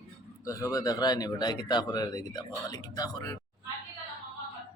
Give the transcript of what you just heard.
তো সবে দেখরায় নি বেটায় কিতা করের, দেখি কিতা খালি কিতা করের।